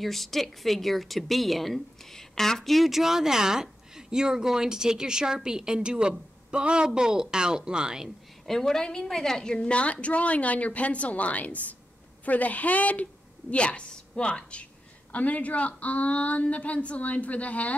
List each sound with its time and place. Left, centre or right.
0.0 s a woman's voice: centre
8.5 s a woman's voice: centre; by 17.7 s left